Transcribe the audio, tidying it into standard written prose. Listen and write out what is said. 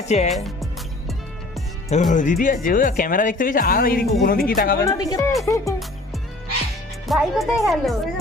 আছে ও, দিদি আছে, ও ক্যামেরা দেখতে পেয়েছে, আর এদিকে কোনো দিকে তাকাবে না। ভাই কোথায় গেল?